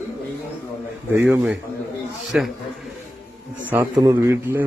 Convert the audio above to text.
தெய்வமே. சாத்தனூர் வீட்டில்.